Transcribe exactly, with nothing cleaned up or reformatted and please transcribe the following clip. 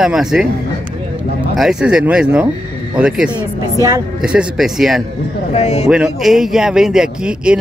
Nada más, ¿eh? Ah, este es de nuez, ¿no? ¿O de qué es? Especial. Ese es especial. Bueno, ella vende aquí en